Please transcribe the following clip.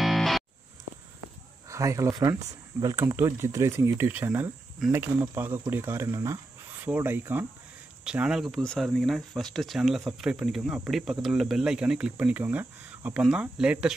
Hi hello friends, welcome to Jith Racing YouTube channel. இன்றைக்கி நம்ம பார்க்கக்கூடிய கார் என்னென்னா ஃபோர்ட் ஐகான். சேனலுக்கு புதுசாக இருந்தீங்கன்னா ஃபஸ்ட்டு சேனலை சப்ஸ்கிரைப் பண்ணிக்கோங்க. அப்படியே பக்கத்தில் உள்ள பெல் ஐக்கானே கிளிக் பண்ணிக்கோங்க. அப்போ தான் லேட்டஸ்ட்.